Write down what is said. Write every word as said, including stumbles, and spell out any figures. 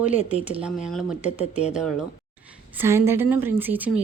പോലും എത്തിയിട്ടില്ല, ഞങ്ങൾ മുറ്റത്തെത്തിയതേ ഉള്ളൂ. സായന്തേട്ടനും പ്രിൻസീച്ചും.